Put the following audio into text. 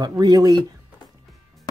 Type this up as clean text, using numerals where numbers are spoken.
But really,